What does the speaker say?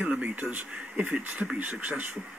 Kilometers if it's to be successful.